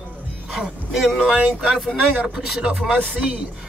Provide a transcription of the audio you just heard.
Huh. Nigga know I ain't grinding for nothing, gotta put this shit up for my seed.